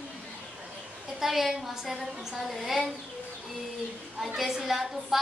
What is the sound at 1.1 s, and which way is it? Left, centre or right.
A woman's voice, centre.